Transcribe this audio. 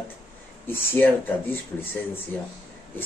y cierta displicencia.